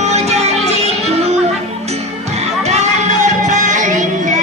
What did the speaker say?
Janjiku takkan berpaling.